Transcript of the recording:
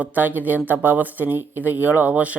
ಗೊತ್ತಾಗಿದೆ ಅಂತ ಭಾವಿಸ್ತೀನಿ. ಇದು ಹೇಳೋ ಅವಶ್ಯಕತೆ.